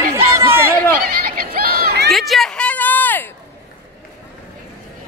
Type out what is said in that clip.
Get your head up. Get your head up.